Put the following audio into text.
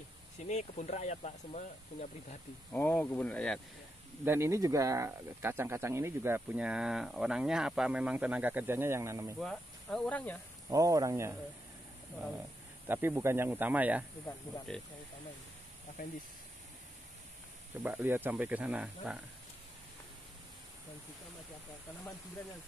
Sini kebun rakyat, Pak, semua punya pribadi. Oh, kebun rakyat. Dan ini juga kacang-kacang ini juga punya orangnya apa memang tenaga kerjanya yang nanamin? Buat orangnya. Oh, orangnya. Tapi bukan yang utama ya? Bukan, bukan. Oke. Yang utama ini Cavendish. Coba lihat sampai ke sana, Pak. Dan juga masih ada tanaman durian yang